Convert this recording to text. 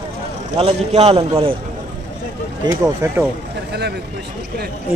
लाला जी, क्या हाल है तुम्हारे? ठीक हो, फिट हो?